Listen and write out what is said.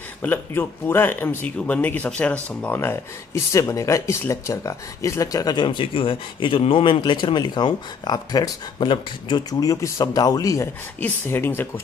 मतलब जो पूरा एमसीक्यू बनने की सबसे ज़्यादा संभावना है इससे बनेगा इस लेक्चर का। इस लेक्चर का जो एमसीक्यू है, ये जो नोमेनक्लेचर में लिखा हूँ आप थ्रेड्स, मतलब जो चूड़ियों की शब्दावली है, इस हेडिंग से क्वेश्चन।